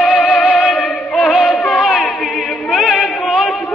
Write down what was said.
אזוי ווי.